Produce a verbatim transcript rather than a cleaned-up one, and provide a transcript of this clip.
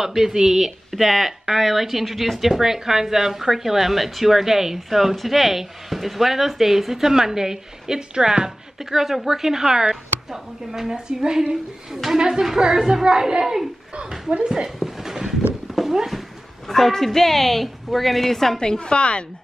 Busy that I like to introduce different kinds of curriculum to our day. So today is one of those days. It's a Monday. It's drab. The girls are working hard. Don't look at my messy writing. I messy cursive writing. What is it? What? So today we're gonna do something fun.